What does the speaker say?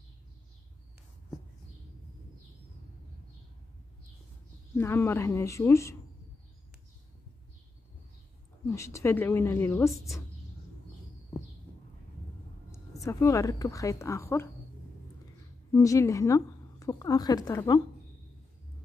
نعمر هنا جوج، نشد في هاد العوينة اللي الوسط صافي، وغنركب خيط آخر. نجي لهنا فوق آخر ضربه.